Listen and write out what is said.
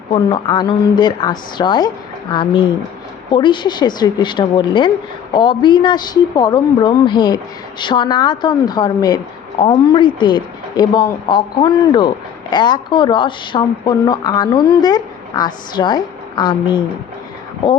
সম্পন্ন আনন্দের আশ্রয় আমি। পরিশেষে শ্রীকৃষ্ণ বললেন, অবিনাশী পরম ব্রহ্মের, সনাতন ধর্মের, অমৃতের এবং অখণ্ড এক রস সম্পন্ন আনন্দের আশ্রয় আমি।